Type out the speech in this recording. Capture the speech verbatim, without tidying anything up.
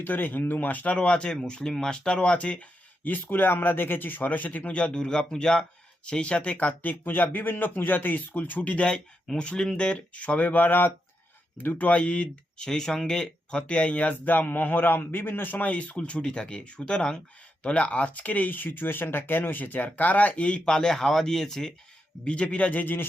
ভিতরে হিন্দু মাস্টারও আছে, মুসলিম মাস্টারও আছে। স্কুলে আমরা দেখেছি সরস্বতী পূজা, দুর্গা পূজা, সেই সাথে কার্তিক পূজা, বিভিন্ন পূজাতে স্কুল ছুটি দেয়। মুসলিমদের শবে বারাত, দুটো ঈদ, সেই সঙ্গে ফতেয়া ইয়াজদা, মহরম, বিভিন্ন সময় স্কুল ছুটি থাকে। সুতরাং তাহলে আজকের এই সিচুয়েশানটা কেন এসেছে আর কারা এই পালে হাওয়া দিয়েছে? বিজেপিরা যে জিনিস।